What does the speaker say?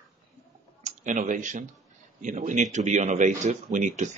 Innovation. We need to be innovative. We need to